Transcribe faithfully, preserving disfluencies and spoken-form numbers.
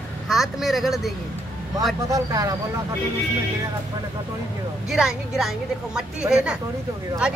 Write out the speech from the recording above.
हाथ में रगड़ देंगे। बात बदल का रहा, बोल रहा कटोरी उसमें गिरेगा, पहले कटोरी गिराओ। गिराएंगे गिराएंगे, देखो मट्टी है ना। कटोरी तो गिराओ।